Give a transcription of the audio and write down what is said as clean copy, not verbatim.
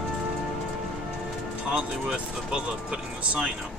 Hardly worth the bother putting the sign up.